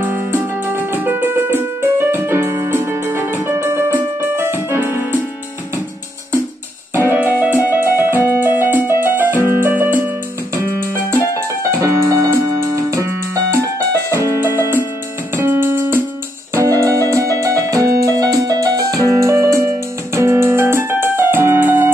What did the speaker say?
(no speech)